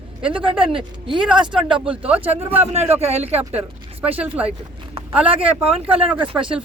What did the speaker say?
ఎందుకంటే ఈ రాష్ట్రం డబ్బులతో చంద్రబాబు నాయుడు ఒక helicopter special flight, అలాగే పవన్ కళ్యాణ్ ఒక స్పెషల్.